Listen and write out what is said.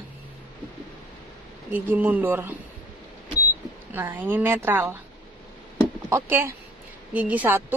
Gigi mundur. Nah, ini netral. Oke, gigi 1.